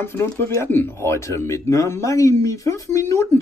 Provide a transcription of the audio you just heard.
Und bewerten. Heute mit einer Maggi 5 Minuten.